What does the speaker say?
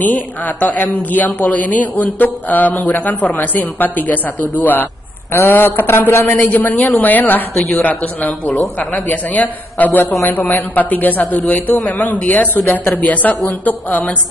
Atau M Giampaolo ini untuk menggunakan formasi 4-3-1-2. Keterampilan manajemennya lumayan lah 760, karena biasanya buat pemain-pemain 4-3-1-2 itu memang dia sudah terbiasa untuk